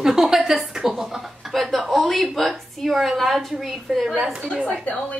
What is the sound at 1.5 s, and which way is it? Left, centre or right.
Speech, centre.